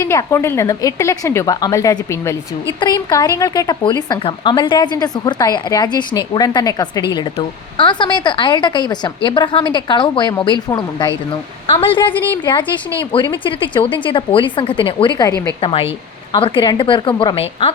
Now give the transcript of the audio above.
അക്കൗണ്ടിൽ നിന്നും 8 ലക്ഷം രൂപ അമൽരാജ് പിൻവലിച്ചു. ഇത്രയും കാര്യങ്ങൾ കേട്ട പോലീസ് സംഘം അമൽരാജിന്റെ സുഹൃത്തായ രാജേഷിനെ ഉടൻ തന്നെ കസ്റ്റഡിയിലെടുത്തു. ആ സമയത്ത് അയാളുടെ കൈവശം എബ്രഹാമിന്റെ കളവ് പോയ മൊബൈൽ ഫോണും ഉണ്ടായിരുന്നു. അമൽരാജിനെയും രാജേഷിനെയും ഒരുമിച്ചിരുത്തി ചോദ്യം ചെയ്ത പോലീസ് സംഘത്തിന് ഒരു കാര്യം വ്യക്തമായി. അവർക്ക് രണ്ടുപേർക്കും പുറമെ ആ